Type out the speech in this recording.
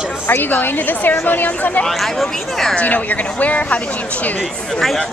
Are you going to the ceremony on Sunday? I will be there. Do you know what you're going to wear? How did you choose? I